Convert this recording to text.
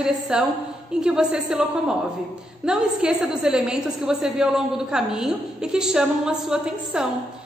Direção em que você se locomove. Não esqueça dos elementos que você vê ao longo do caminho e que chamam a sua atenção.